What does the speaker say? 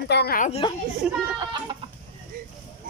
Con hả gì đó?